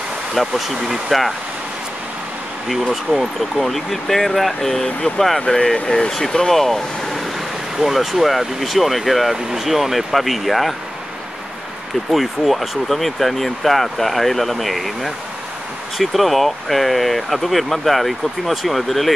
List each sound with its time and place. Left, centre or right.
0.3 s speech: centre
3.2 s speech: centre
5.5 s speech: left
5.9 s speech: centre
12.1 s speech: centre